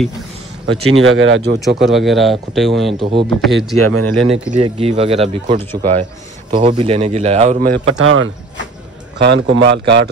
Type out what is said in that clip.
और चीनी वगैरह जो चोकर वगैरह खुटे हुए हैं तो वो भी भेज दिया मैंने लेने के लिए। घी वगैरह भी खुट चुका है तो वो भी लेने के लिए। और मेरे पठान खान को माल काट।